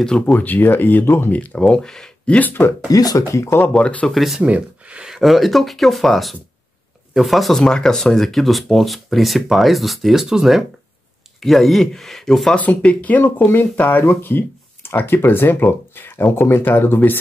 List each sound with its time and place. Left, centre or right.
0.0 s speech: centre
0.4 s speech: left
1.3 s speech: left
1.6 s speech: centre
2.3 s speech: left
2.9 s speech: left
3.3 s speech: left
3.7 s speech: centre
4.1 s speech: centre
4.4 s speech: right
5.1 s speech: centre
12.5 s speech: left